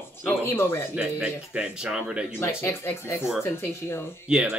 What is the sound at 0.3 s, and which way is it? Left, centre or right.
Speech, left.